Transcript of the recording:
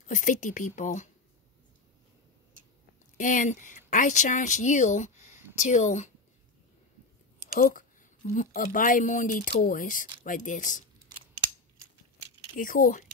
Or 50 people. And I challenge you to hook buy more of these toys like this. Okay, cool.